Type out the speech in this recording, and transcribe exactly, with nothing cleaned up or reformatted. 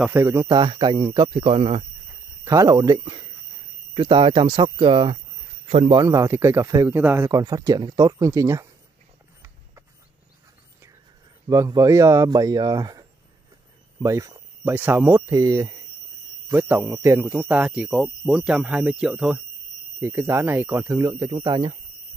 Cà phê của chúng ta cành cấp thì còn khá là ổn định. Chúng ta chăm sóc phân bón vào thì cây cà phê của chúng ta còn phát triển tốt quý anh chị nhé. Vâng, với bảy bảy bảy sào mốt thì với tổng tiền của chúng ta chỉ có bốn trăm hai mươi triệu thôi. Thì cái giá này còn thương lượng cho chúng ta nhé.